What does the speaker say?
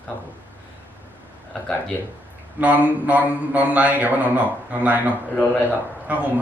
ครับผม อากาศเย็น นอนในแกว่านอนนอก นอนในเนาะ นอนในครับ ผ้าห่ม